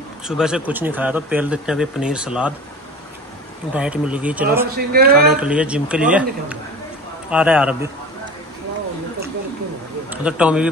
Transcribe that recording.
सुबह से कुछ नहीं खाया तो पेल देते हैं अभी पनीर सलाद, डाइट मिल गई। चलो खाने के लिए, जिम के लिए आ रहा है यार अभी। तो टॉमी भी।